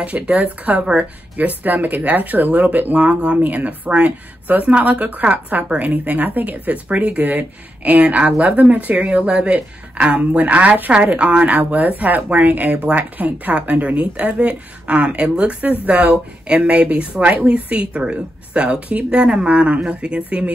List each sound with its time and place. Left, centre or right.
0.0 s a woman's voice: right